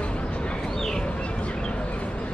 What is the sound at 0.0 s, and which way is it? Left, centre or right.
Bird, left.